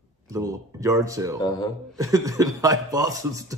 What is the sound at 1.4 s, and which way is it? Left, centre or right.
Speech, centre.